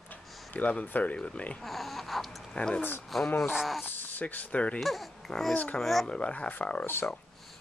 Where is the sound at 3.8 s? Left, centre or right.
Left.